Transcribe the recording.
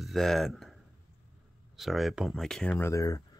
That. Sorry, I bumped my camera there.